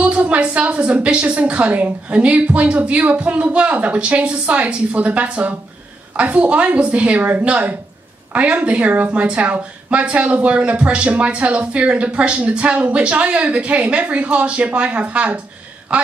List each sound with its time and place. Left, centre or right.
0.0 s speech: right